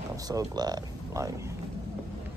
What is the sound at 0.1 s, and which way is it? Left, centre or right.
Speech, centre.